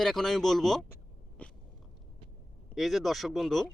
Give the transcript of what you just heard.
এখন আমি বলবো, এই যে দর্শক বন্ধু,